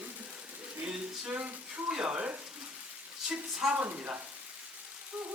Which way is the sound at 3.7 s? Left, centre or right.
Right.